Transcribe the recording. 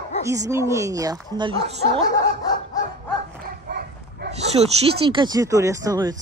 Изменения налицо. Все, чистенькая территория становится.